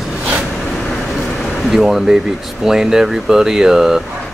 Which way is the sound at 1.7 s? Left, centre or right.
Centre.